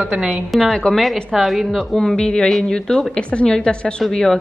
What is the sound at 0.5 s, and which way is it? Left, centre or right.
A woman's voice, centre.